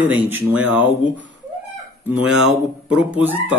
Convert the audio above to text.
Não é algo proposital.